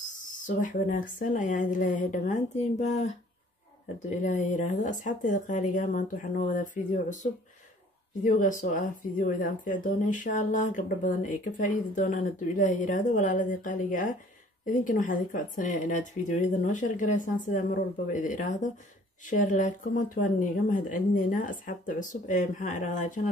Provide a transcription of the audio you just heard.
Subax wanaagsan ayaan idin leeyahay dhammaantiinba, hadduu Ilaahay yiraahdo. Asxaabteeda qaaliga, maanta waxaa noo wadaa video cusub, videogaas oo ah video ida anfici doona insha Allah, gabdho badan ay ka faa-iidi doonaan hadduu Ilaahay yiraahdo. Walaaladii qaaliga ah, idinkana waxaa idinka codsanayaa inaad videoyada noo share gareysaan, sidaa mar walbaba idin iraahdo. Share, like, comment, waan niiga mahad celineynaa asxaabta cusub ee maxaa irahdaa channel.